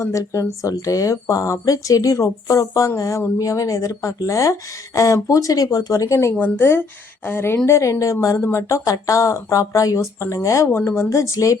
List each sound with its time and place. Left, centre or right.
0.0 s speech: left
6.4 s a woman's voice: left
10.7 s a woman's voice: left